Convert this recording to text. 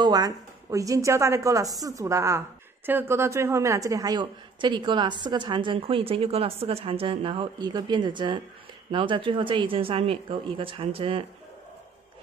勾完，我已经教大家勾了4组了啊。这个勾到最后面了，这里还有，这里勾了4个长针，空一针，又勾了4个长针，然后一个辫子针，然后在最后这一针上面勾一个长针。